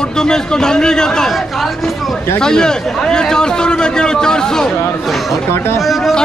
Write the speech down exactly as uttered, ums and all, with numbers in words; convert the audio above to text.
उर्दू में इसको डामरी कहता है। क्या सही है, ये चार सौ रुपए किलो, चार सौ। और कांटा?